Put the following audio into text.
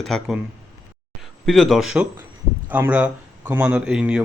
থাকুন। প্রিয় দর্শক, আমরা ঘুমানোর এই নিয়ম।